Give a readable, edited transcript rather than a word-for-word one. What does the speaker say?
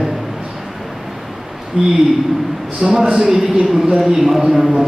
ಈ ಸಮರಸ ವೇದಿಕೆ ಕುರಿತಾಗಿ ಮಾತನಾಡುವ.